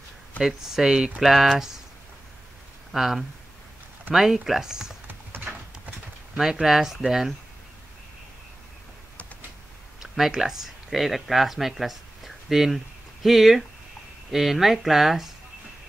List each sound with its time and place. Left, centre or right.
0.4 s speech: centre
2.9 s speech: centre
5.0 s a sound: right
6.3 s speech: centre
10.1 s speech: centre